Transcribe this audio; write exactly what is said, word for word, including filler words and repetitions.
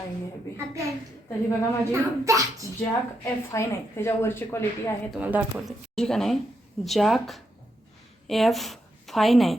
अभी. तर ही बघा माझी jack F five नाही, त्याच्यावरची क्वालिटी आहे, तुम्हाला दाखवते. ठीक का नाही? Jack F five नाही.